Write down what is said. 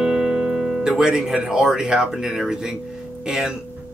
The wedding had already happened and everything, and